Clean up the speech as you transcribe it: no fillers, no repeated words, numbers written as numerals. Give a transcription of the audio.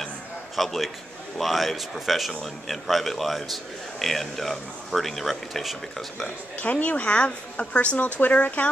Public lives, professional and private lives, and hurting their reputation because of that. Can you have a personal Twitter account?